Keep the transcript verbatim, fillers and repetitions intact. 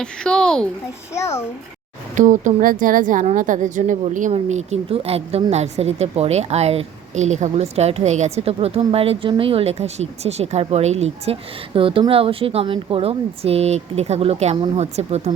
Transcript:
Show. তো তোমরা যারা জানো না তাদের জন্য বলি, আমার মেয়ে কিন্তু একদম নার্সারিতে পড়ে আর এই লেখাগুলো স্টার্ট হয়ে গেছে। তো প্রথমবারের জন্যই ও লেখা শিখছে, শেখার পরেই লিখছে। তো তোমরা অবশ্যই কমেন্ট করো যে লেখাগুলো কেমন হচ্ছে প্রথম।